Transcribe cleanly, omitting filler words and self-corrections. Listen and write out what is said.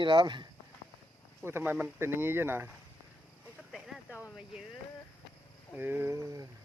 นี่แล้ว โอ้ ทำไมมันเป็นอย่างนี้เยอะนะ มันก็แตะหน้าจอมันมาเยอะ เออ